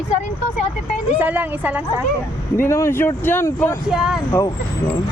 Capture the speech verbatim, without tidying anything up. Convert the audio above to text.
Isa rin to si Ate Penny. Isa lang, isa lang sa akin. Hindi naman short yan. Pang... Yan. Oh.